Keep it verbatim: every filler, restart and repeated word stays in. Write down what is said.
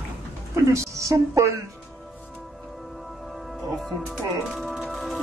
Taga-sampay. Ako pa.